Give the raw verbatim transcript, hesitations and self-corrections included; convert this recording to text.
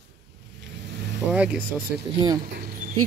Boy, I get so sick of him. He